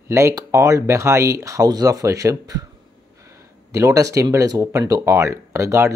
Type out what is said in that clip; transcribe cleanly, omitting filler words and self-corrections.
Like all Baha'i houses of worship, the Lotus Temple is open to all, regardless.